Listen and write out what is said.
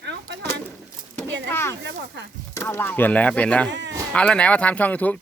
เอาป้าทอนเปลี่ยนอาชีพแล้วบอกค่ะ เอาลาย เปลี่ยนแล้วเปลี่ยนแล้วเอาแล้วไหนว่าทำช่อง YouTube.